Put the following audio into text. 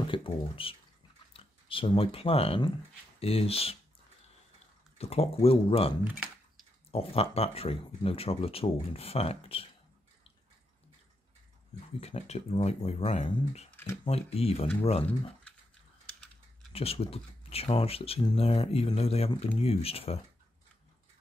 Circuit boards. So my plan is the clock will run off that battery with no trouble at all. In fact, if we connect it the right way round, it might even run just with the charge that's in there, even though they haven't been used for